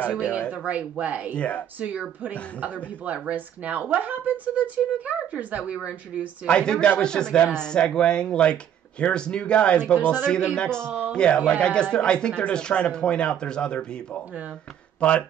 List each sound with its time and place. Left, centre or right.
0.5 s speech: right
1.3 s speech: centre
1.8 s speech: right
6.4 s speech: centre